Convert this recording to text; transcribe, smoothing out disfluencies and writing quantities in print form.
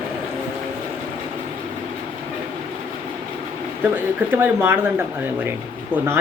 കൃത്യമായ മാനദണ്ഡം അതിന് വരേണ്ടത്. ഇപ്പോൾ